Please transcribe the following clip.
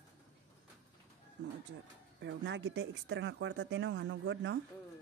Mao jud. Pero naa gitay extra nga kwarta tino nga god no.